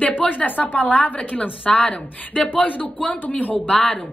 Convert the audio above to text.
Depois dessa palavra que lançaram, depois do quanto me roubaram,